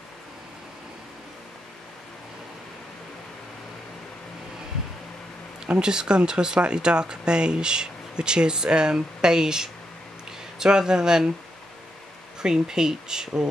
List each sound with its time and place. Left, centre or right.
5.8 s speech: right
12.4 s speech: centre